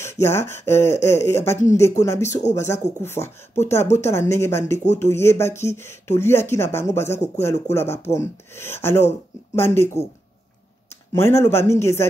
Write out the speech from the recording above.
ya bandeko na biso oyo baza kokufa. Botala ndenge bandeko oyo toyebaki, toliaki na bango, baza kokwea lokola bapome. Alors bandeko, moyen naloba mingi ezali.